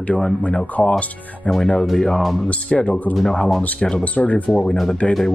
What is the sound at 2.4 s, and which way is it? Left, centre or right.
Speech, left.